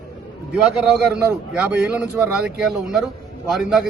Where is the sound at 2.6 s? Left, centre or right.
Centre.